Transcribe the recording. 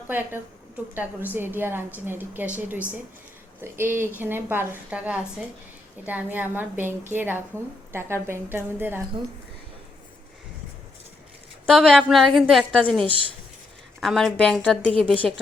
কয়েকটা টুকটাক রয়েছে, এটি আর আনছি না, এটি ক্যাশে রয়েছে। তো এইখানে 1200 টাকা আছে, এটা আমি আমার ব্যাংকে রাখুম, টাকার ব্যাংকটার মধ্যে রাখুম। তবে আপনারা কিন্তু একটা জিনিস, আমার ব্যাংকটার দিকে বেশি একটা।